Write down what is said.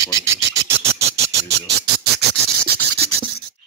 Кончилось. Видео.